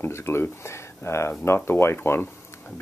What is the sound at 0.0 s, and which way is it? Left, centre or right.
Speech, left.